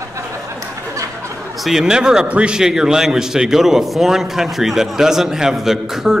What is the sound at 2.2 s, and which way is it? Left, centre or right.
Speech, right.